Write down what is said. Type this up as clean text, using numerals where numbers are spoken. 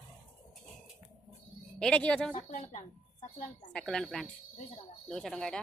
ଏଇଟା କି ଗଛ? ସାକୁଲାଣ୍ଟ ପ୍ଲାଣ୍ଟ। ସାକୁଲାଣ୍ଟ ପ୍ଲାଣ୍ଟ। 200 ଟଙ୍କା। 200 ଟଙ୍କା ଏଇଟା।